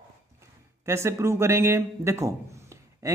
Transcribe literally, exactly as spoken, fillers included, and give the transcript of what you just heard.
कैसे प्रूव करेंगे? देखो।